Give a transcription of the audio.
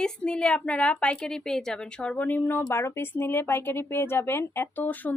Piece নিলে আপনারা পাইকারি পেয়ে যাবেন, সর্বনিম্ন 12 পিস নিলে পাইকারি পেয়ে যাবেন। এত সুন্দর।